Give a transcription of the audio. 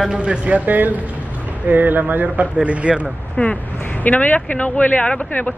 La luz de Seattle la mayor parte del invierno. Y no me digas que no huele ahora porque me he puesto